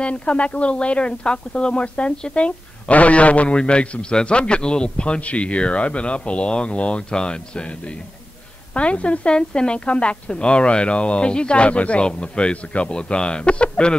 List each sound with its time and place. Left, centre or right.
0.0 s a woman's voice: left
2.9 s a man's voice: left
3.5 s a woman's voice: left
4.0 s a woman's voice: left
5.2 s a woman's voice: left
7.0 s a woman's voice: left
9.3 s a woman's voice: left